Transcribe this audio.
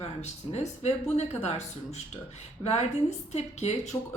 Vermiştiniz ve bu ne kadar sürmüştü? Verdiğiniz tepki çok